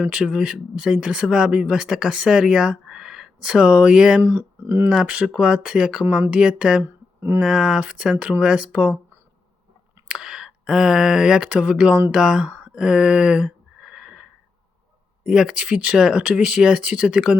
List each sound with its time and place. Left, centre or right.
0.1 s speech: centre
4.2 s speech: right
4.9 s speech: centre
6.8 s a sound: right
7.4 s speech: centre
10.1 s speech: centre
12.5 s a sound: centre
15.3 s speech: centre